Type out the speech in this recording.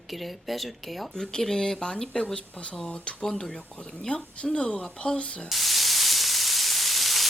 물기를 빼줄게요. 물기를 많이 빼고 싶어서 두 번 돌렸거든요. 순두부가 퍼졌어요.